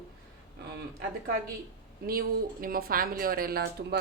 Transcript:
ಅದಕ್ಕಾಗಿ ನೀವು ನಿಮ್ಮ ಫ್ಯಾಮಿಲಿಯವರೆಲ್ಲ ತುಂಬ.